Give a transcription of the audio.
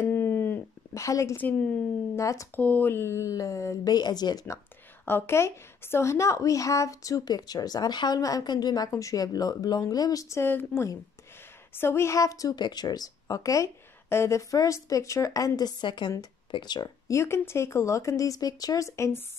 بحال قلتي نعتقوا البيئة ديالتنا. Okay, so هنا we have two pictures. غنحاول ما أمكن ندوي معكم شوية ب l'anglais باش المهم. So we have two pictures, okay? The first picture and the second picture. You can take a look in these pictures and.